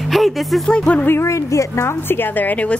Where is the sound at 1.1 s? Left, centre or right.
Left.